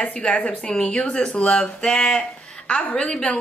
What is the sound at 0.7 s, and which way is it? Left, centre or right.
A woman's voice, left.